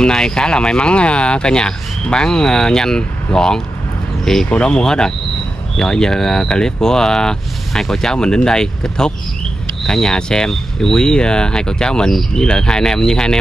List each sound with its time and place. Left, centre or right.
0.0 s speech: centre
4.5 s speech: left